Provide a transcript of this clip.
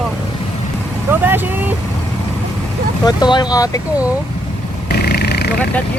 Go, Beshi! Tuwa yung ate ko, oh. Look at that view.